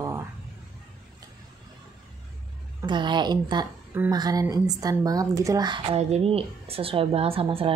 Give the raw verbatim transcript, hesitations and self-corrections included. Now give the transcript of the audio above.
Nggak kayak intan, makanan instan banget gitulah. Uh, jadi sesuai banget sama selera.